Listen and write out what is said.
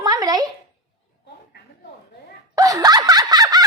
มาไม่ได้ ของหันมันหล่นเลยอะ